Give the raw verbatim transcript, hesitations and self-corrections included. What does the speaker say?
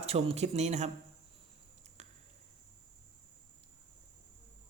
ชมคลิปนี้นะครับ